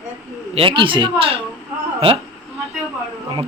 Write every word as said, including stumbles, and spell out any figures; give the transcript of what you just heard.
একই সেট। হ্যাঁ, আমার।